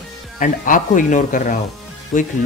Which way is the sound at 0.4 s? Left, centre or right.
Left.